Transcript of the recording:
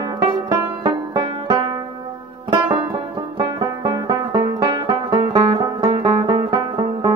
(no speech)